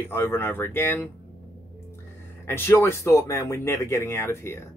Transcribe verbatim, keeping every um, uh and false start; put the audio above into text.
Over and over again. And she always thought, man, we're never getting out of here.